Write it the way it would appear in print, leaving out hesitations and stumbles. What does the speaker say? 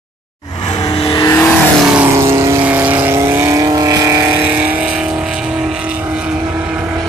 (no speech)